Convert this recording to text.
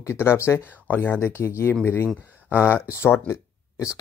की तरफ से। और यहाँ देखिए ये मिररिंग शॉर्ट।